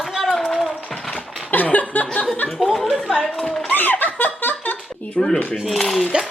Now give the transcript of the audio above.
하라고. 하나, 둘, 셋. 보고 부르지 말고. 쫄려, 괜히. 시작.